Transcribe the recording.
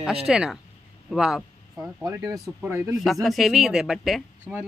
ಅಷ್ಟೇನಾ? Wow, quality super ಇದೆ. ಸಖತ್ ಹೆವಿ ಇದೆ ಬಟ್ಟೆ. ಸುಮಾರು.